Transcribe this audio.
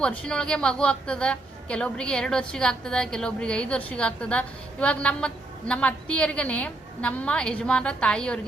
ವರ್ಷನೊಳಗೆ ಮಗು ಆಗ್ತದ, ಕೆಲವೊಬ್ಬರಿಗೆ 2 ವರ್ಷಕ್ಕೆ ಆಗ್ತದ, ಕೆಲವೊಬ್ರಿಗೆ 5 ವರ್ಷಕ್ಕೆ ಆಗ್ತದ. ಇವಾಗ ನಮ್ಮ ನಮ್ಮ ಅತ್ತಿಯರಿಗೇ, ನಮ್ಮ ಯಜಮಾನರ ತಾಯಿಯವ್ರಿಗೆ.